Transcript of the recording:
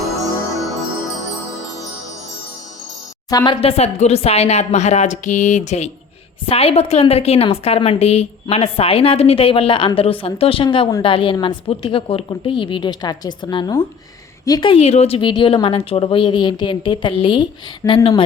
సమర్థ సద్గురు సాయినాథ్ మహారాజ్కి జై. సాయి భక్తులందరికీ నమస్కారం అండి. మన సాయినాథుని దయ వల్ల అందరూ సంతోషంగా ఉండాలి అని మనస్ఫూర్తిగా కోరుకుంటూ ఈ వీడియో స్టార్ట్ చేస్తున్నాను. ఇక ఈరోజు వీడియోలో మనం చూడబోయేది ఏంటి అంటే, తల్లి నన్ను